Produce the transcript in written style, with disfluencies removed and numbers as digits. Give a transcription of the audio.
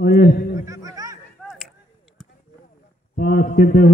और ये पास खेलते हुए।